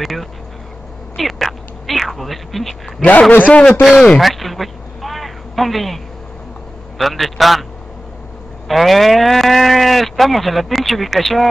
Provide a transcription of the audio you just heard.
Mira, hijo de su pinche. Ya, güey, súbete. Maestros, güey. ¿Dónde? ¿Dónde están? Estamos en la pinche ubicación.